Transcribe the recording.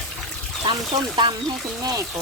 ตำส้มตำให้คุณแม่ก่อน